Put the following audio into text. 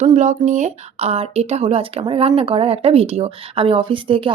নতুন ব্লগ নিয়ে। আর এটা হলো আজকে আমার রান্না করার একটা ভিডিও। আমি অফিস থেকে।